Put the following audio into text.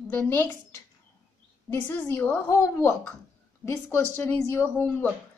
The next, this is your homework. This question is your homework.